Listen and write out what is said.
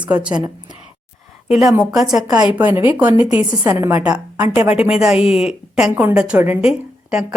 తీసుకొచ్చాను. ఇలా ముక్క చెక్క అయిపోయినవి కొన్ని తీసేసాను అనమాట. అంటే వాటి మీద ఈ టెంక ఉండదు చూడండి, టెంక.